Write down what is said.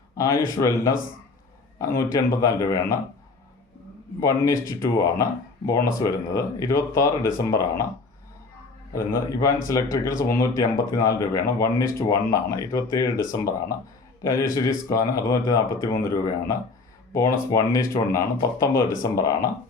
Ayush wellness 184 രൂപയാണ്. 1:2 ആണ് bonus വരുന്നത്. 26 ഡിസംബറാണ് വരുന്നത്. ഇവാൻസ് ഇലക്ട്രിക്കൽസ് 354 രൂപയാണ്. 1:1 ആണ്. 27 ഡിസംബറാണ്. രാജേശ്വരി സ്കാൻ 643 രൂപയാണ്. ബോണസ് 1:1 ആണ്. 19 ഡിസംബറാണ്.